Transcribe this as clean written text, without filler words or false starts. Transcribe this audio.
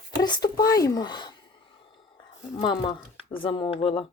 Приступаємо. Мама замовила.